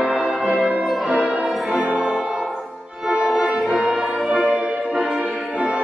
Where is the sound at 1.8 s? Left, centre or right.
Right.